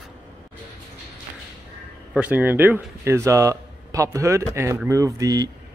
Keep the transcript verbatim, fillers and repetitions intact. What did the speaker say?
First thing you're gonna do is uh, pop the hood and remove the